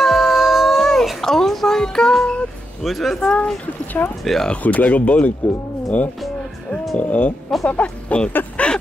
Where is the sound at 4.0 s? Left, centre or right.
Left.